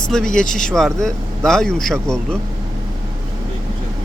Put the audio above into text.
Bir geçiş vardı. Daha yumuşak oldu. Şimdi bekleyeceğiz.